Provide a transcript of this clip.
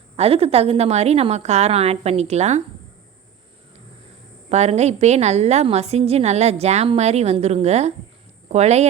அதுக்கு தகுந்த மாதிரி நம்ம காரம் ஆட் பண்ணிக்கலாம். பாருங்கள், இப்போயே நல்லா மசிஞ்சு நல்லா ஜாம் மாதிரி வந்துருங்க. குழைய.